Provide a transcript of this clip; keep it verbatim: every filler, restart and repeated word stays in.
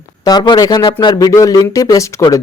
তারপর এখানে আপনার ভিডিওর লিঙ্কটি পেস্ট করে।